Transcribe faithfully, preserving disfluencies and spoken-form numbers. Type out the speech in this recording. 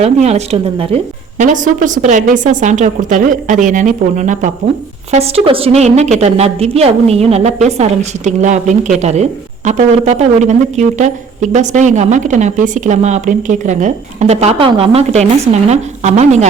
குழந்தையும் அழைச்சிட்டு வந்திருந்தாரு. நல்லா சூப்பர் சூப்பர் அட்வைஸாக சாண்ட்ரா கொடுத்தாரு. அது என்னன்னு இப்போ ஒன்று ஒன்றா பார்ப்போம். ஃபர்ஸ்ட் கொஸ்டினே என்ன கேட்டாருன்னா, திவ்யாவும் நீயும் நல்லா பேச ஆரம்பிச்சிட்டிங்களா அப்படின்னு கேட்டாரு. அப்போ ஒரு பாப்பா ஓடி வந்து கியூட்டா, பிக் பாஸ்ல எங்க அம்மா கிட்ட நான் பேசிக்கலாமா அப்படின்னு கேட்குறாங்க. அந்த பாப்பா அவங்க அம்மா கிட்ட என்ன சொன்னாங்கன்னா, அம்மா நீங்க.